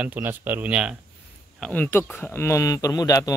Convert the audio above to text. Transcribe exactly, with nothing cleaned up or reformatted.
Tunas barunya. Nah, untuk mempermudah atau